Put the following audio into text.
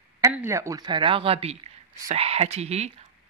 أملأ الفراغ بصحته.